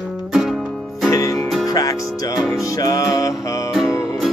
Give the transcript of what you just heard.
Hidden cracks don't show.